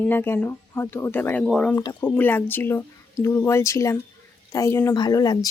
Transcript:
না কেন, হয়তো হতে পারে গরমটা খুব লাগছিল, দুর্বল ছিলাম, তাই জন্য ভালো লাগছিল।